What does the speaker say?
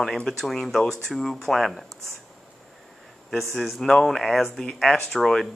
In between those two planets. This is known as the asteroid